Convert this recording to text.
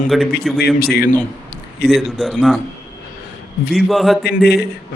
സംഘടിപ്പിക്കുകയും ചെയ്യുന്നു. ഇതേ തുടർന്ന് വിവാഹത്തിന്റെ